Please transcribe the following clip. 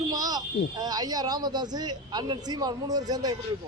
ஐயா ராமதாஸ், அண்ணன் சீமான் 3 பேரும் சேர்ந்தா எப்படி இருக்கும்?